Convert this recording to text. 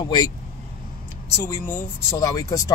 Wait till we move so that we could start.